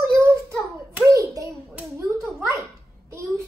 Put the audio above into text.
Used to read. They used to write. They used.